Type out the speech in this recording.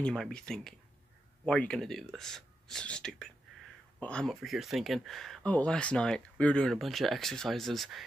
And you might be thinking, why are you going to do this? So stupid. Well, I'm over here thinking, oh, last night we were doing a bunch of exercises.